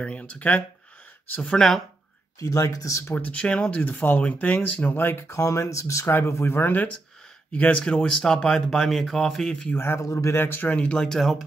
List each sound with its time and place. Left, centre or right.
0.0 s speech: centre
1.5 s speech: centre
2.4 s speech: left
3.2 s speech: centre
3.8 s speech: left
4.9 s speech: left
6.0 s speech: left
7.8 s speech: centre
9.7 s speech: left; by 11.4 s centre